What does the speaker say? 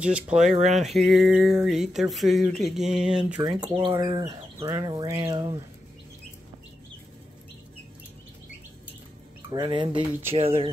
Just play around here, eat their food again, drink water, run around, run into each other.